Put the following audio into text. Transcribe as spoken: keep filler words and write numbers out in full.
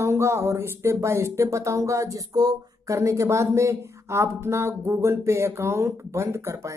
और step by step बताऊंगा, जिसको करने के बाद में आप अपना गूगल पे अकाउंट बंद कर पाएंगे।